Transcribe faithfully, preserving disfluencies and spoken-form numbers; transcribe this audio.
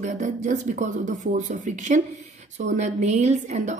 Together just because of the force of friction. So the nails and the